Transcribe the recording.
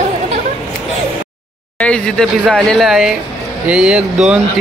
जिथे पिझ्झा आलेला आहे हे एक, दोन, तीन.